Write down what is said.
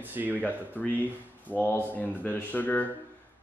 See, we got the three walls in the bit of sugar.